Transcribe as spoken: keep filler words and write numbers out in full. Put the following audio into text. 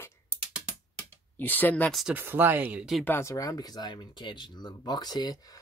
You sent that stud flying, and it did bounce around because I am encaged in a little box here.